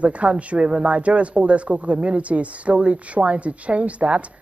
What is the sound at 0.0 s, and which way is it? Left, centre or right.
Speech, right.